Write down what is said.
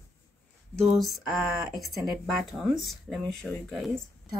Those are extended buttons. Let me show you guys.